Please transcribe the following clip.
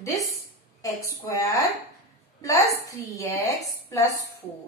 This x square plus 3x plus 4.